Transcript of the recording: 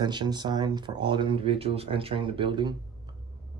Attention sign for all the individuals entering the building.